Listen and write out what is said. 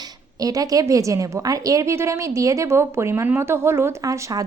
এটাকে ভেজে নেব। আর এর ভিতরে আমি দিয়ে দেব পরিমাণ মতো হলুদ আর স্বাদ।